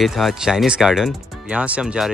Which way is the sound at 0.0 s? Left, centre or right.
Centre.